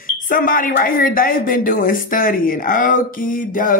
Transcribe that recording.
Somebody right here, they've been doing studying. Okie dokie.